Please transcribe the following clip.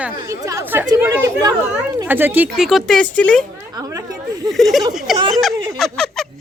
আচ্ছা, কি কি করতে এসেছিলি? আমরা খেতে।